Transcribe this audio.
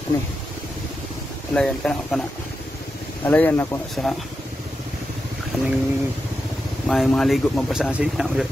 Ani. Alayan kana o kana. Alayan ako sa kaning may mga ligo mabasa sila.